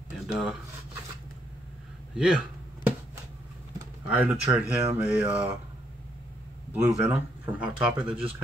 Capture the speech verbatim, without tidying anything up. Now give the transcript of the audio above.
And uh, yeah, I ended up trading him a uh, Blue Venom from Hot Topic that just came.